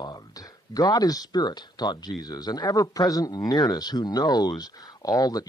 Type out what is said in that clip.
Loved. God is spirit, taught Jesus, an ever-present nearness who knows all that.